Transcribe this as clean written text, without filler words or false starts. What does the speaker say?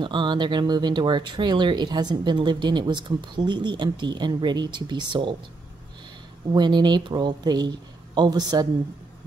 On, they're going to move into our trailer. It hasn't been lived in. It was completely empty and ready to be sold. When in April, they all of a sudden